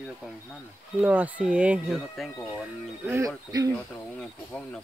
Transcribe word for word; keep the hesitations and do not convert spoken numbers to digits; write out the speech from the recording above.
Con mis manos. No, así es. Yo no tengo ningún golpe, que otro un empujón no.